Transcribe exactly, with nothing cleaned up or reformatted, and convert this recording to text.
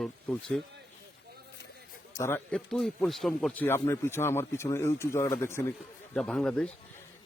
তুলছে। তারা এতই পরিশ্রম করছে। আপনার পিছনে, আমার পিছনে এই উঁচু জায়গাটা দেখছেন, এটা বাংলাদেশ।